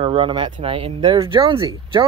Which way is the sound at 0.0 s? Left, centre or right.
Right.